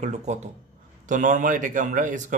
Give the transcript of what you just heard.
Two কত? তো normal এটাকে আমরা স্কোয়ার।